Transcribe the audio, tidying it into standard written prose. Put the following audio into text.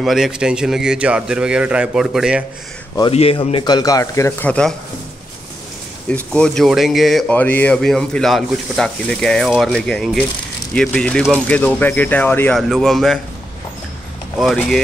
हमारी एक्सटेंशन लगी है, चार्जर वगैरह, ट्राइपॉड पड़े हैं। और ये हमने कल काट के रखा था, इसको जोड़ेंगे। और ये अभी हम फ़िलहाल कुछ पटाखे लेके आए हैं और लेके आएंगे। ये बिजली बम के 2 पैकेट हैं और ये आलू बम है। और ये।